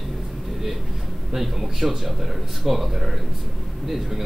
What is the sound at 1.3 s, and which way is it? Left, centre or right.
A man's voice, centre.